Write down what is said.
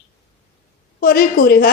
பொருள் கூறுக.